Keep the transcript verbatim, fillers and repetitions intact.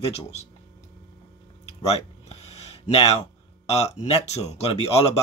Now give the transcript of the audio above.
Individuals, right? Now, uh, Neptune, gonna be all about